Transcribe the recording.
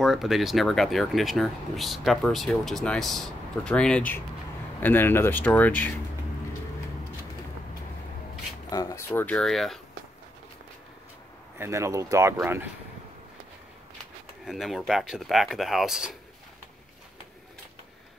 It, but they just never got the air conditioner. There's scuppers here, which is nice for drainage, and then another storage area, and then a little dog run. And then we're back to the back of the house.